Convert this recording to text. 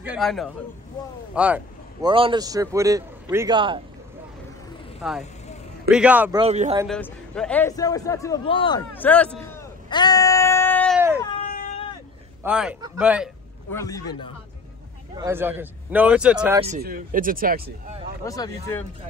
I know. All right, we're on the strip with it. We got, hi. We got bro behind us. Hey, say what's up to the vlog. Say what's, hey! All right, but we're leaving now. As y'all can, no, it's a taxi. It's a taxi. What's up, YouTube?